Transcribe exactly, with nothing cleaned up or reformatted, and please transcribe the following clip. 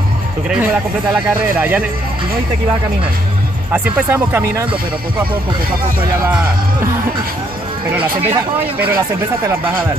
¿Tú crees que puedas completar la carrera? Ya tú no dijiste que ibas a caminar. Así empezamos caminando, pero poco a poco, poco a poco ya va. Pero la cerveza, pero la cerveza te las vas a dar.